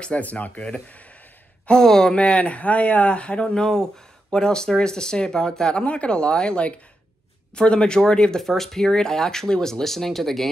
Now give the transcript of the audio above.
That's not good. Oh, man, I don't know what else there is to say about that. I'm not gonna lie, like, for the majority of the first period, I actually was listening to the game.